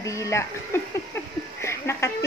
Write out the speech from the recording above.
Dila.